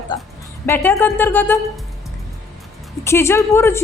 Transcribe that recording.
હતા. બેઠક અંતર્ગત ખીજલપુર.